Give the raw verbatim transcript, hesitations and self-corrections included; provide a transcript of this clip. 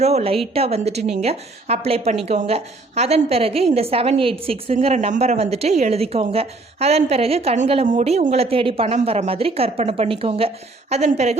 லைட்டாக வந்துட்டு நீங்கள் அப்ளை பண்ணிக்கோங்க. அதன் பிறகு இந்த செவன் எயிட் சிக்ஸுங்கிற நம்பரை வந்துட்டு எழுதிக்கோங்க. அதன் பிறகு கண்களை மூடி உங்களை தேடி பணம் வர மாதிரி கற்பனை பண்ணிக்கோங்க. அதன் பிறகு.